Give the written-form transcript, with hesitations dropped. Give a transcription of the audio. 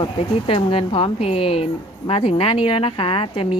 กดไปที่เติมเงินพร้อมเพย์มาถึงหน้านี้แล้วนะคะ จะมี